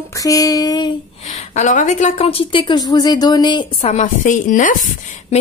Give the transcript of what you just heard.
Prêt. Alors avec la quantité que je vous ai donnée, ça m'a fait 9. Mais